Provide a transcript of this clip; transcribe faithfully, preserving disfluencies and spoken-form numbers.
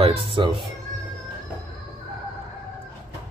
Itself.